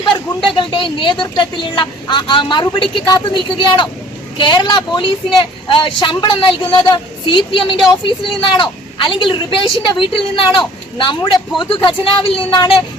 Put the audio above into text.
ഗുണ്ടകളുടെയും നേതൃത്വത്തിലുള്ള മറുപടിക്ക് കാത്തു നിൽക്കുകയാണോ? കേരള പോലീസിന് ശമ്പളം നൽകുന്നത് CPM-ന്റെ ഓഫീസിൽ നിന്നാണോ, അല്ലെങ്കിൽ റിബേഷിന്റെ വീട്ടിൽ നിന്നാണോ? നമ്മുടെ പൊതു ഖജനാവിൽ നിന്നാണ്.